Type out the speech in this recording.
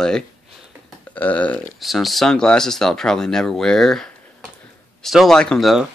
Some sunglasses that I'll probably never wear. Still like them though.